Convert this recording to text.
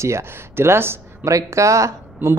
Jelas mereka.